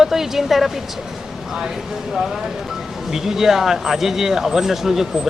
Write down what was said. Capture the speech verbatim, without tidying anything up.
તો એ જીન થેરાપી જ છે. બીજું જે આ- આજે જે અવેરનેસનો જે પ્રોગ્રામ.